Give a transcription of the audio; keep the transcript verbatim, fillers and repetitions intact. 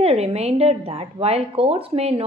A reminder that while courts may not.